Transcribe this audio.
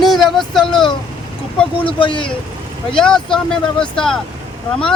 అన్ని వ్యవస్థలు కుప్పకూలిపోయి ప్రజాస్వామ్య వ్యవస్థ.